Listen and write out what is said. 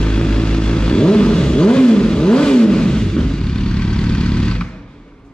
(no speech)